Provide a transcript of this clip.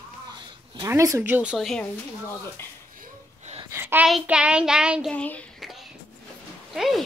I need some juice, so here, you can vlog it. Hey, gang, gang, gang. Hey.